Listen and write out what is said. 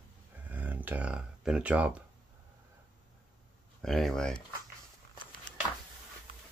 And been a job. Anyway.